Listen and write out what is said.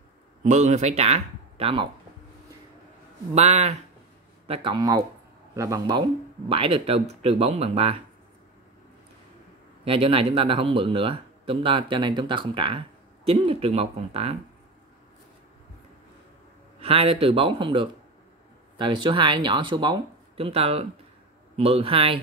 Mượn thì phải trả, trả 1. 3 ta cộng 1 là bằng 4, 7 được trừ 4 bằng 3. Ngay chỗ này chúng ta đã không mượn nữa, cho nên chúng ta không trả. 9 trừ 1 còn 8. 2 ta trừ 4 không được, tại vì số 2 nó nhỏ hơn số 4, chúng ta mượn 2.